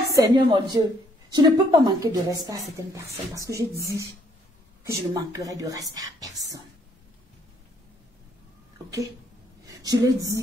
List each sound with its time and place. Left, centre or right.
0.1 s a woman's voice: centre
9.7 s a woman's voice: centre